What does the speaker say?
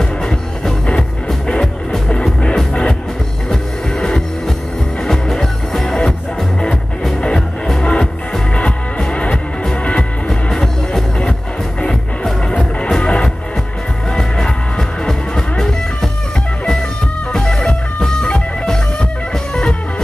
(no speech)